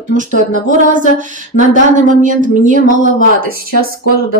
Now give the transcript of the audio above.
Потому что одного раза на данный момент мне маловато. Сейчас кожа